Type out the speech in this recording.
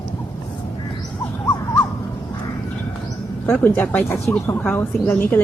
เพราะคุณจากไปจากชีวิตของเขา สิ่งเหล่านี้ก็เลย